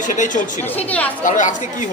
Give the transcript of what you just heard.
সেটাই চলছিল। সেটাই আছে। তাহলে আজকে কি?